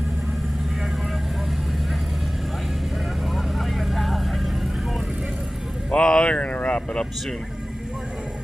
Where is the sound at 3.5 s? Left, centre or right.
Centre.